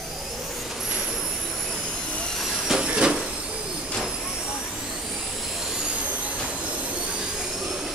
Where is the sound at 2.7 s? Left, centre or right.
Centre.